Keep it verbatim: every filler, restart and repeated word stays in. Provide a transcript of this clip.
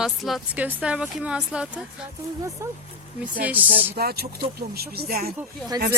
Hasılat göster bakayım hasılatı. Hasılatımız nasıl? Müthiş. Güzel, güzel. Bu daha çok toplamış bizden. Hadi. Hem.